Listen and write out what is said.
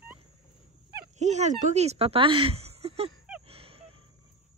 He has boogies, Papa.